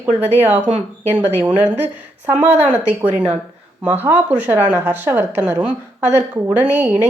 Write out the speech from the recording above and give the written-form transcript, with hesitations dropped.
கொள்வதே ஆகும் என்பதை உணர்ந்து சமாதானத்தை கூறினான். மகாபுருஷரான ஹர்ஷவர்த்தனரும் அதற்கு உடனே.